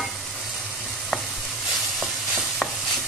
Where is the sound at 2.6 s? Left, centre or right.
Left.